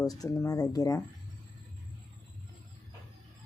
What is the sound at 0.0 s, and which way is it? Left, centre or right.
Speech, centre.